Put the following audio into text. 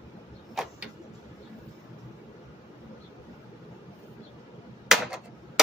(no speech)